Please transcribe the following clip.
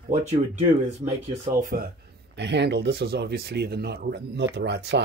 What you would do is make yourself a handle. This is obviously not the right size.